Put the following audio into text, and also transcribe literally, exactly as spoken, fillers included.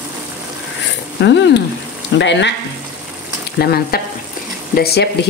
Hmm, udah enak, udah mantep, udah siap di.